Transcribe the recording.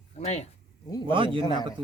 ข้างในอะ นี่ บ่ยืนหน้าประตู